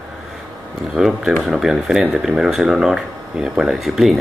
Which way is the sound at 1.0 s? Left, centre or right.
Centre.